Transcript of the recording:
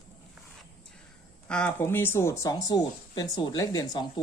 ผมมีสูตร 2 สูตร เป็นสูตรเลขเด่น 2 ตัว